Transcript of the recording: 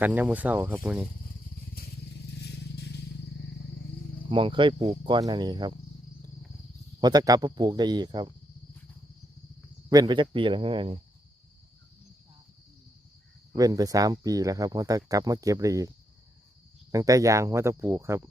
กันยามมื้อเช้าครับมื้อนี้ หม่องเคยปลูกก่อนหน้านี้ครับ หัวตะกลับมาปลูกได้อีกครับ เว้นไปจักปีแล้วเฮ้ยอันนี้ เว้นไป3 ปีแล้วครับหัวตะกลับมาเก็บได้อีก ตั้งแต่ยางหัวตะปลูกครับ